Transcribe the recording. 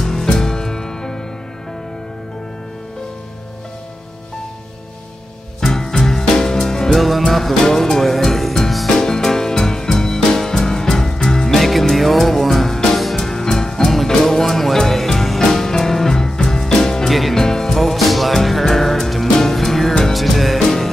Building up the roadways, making the old ones only go one way, getting folks like her to move here today.